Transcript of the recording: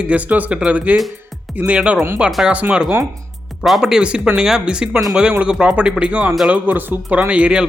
Guest house கட்டுறதுக்கு இந்த இடம் ரொம்ப அட்டகாசமாக இருக்கும். ப்ராப்பர்ட்டியை விசிட் பண்ணுங்கள். விசிட் பண்ணும்போதே உங்களுக்கு ப்ராப்பர்ட்டி பிடிக்கும். அந்த அளவுக்கு ஒரு சூப்பரான ஏரியாவில்.